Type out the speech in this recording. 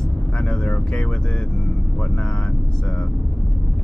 I know they're okay with it and whatnot. So.